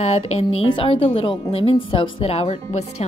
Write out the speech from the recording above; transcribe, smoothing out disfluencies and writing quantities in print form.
And these are the little lemon soaps that I was telling